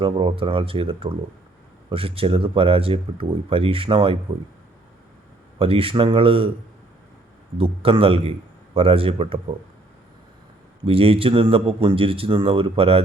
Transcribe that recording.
പ്രവർത്തനങ്ങൾ ചെയ്തിട്ടുള്ളൂ. പക്ഷെ ചിലത് പരാജയപ്പെട്ടു പോയി, പരീക്ഷണമായി പോയി. പരീക്ഷണങ്ങൾ ദുഃഖം നൽകി പരാജയപ്പെട്ടപ്പോൾ. വിജയിച്ചു നിന്നപ്പോൾ പുഞ്ചിരിച്ച് നിന്നവർ.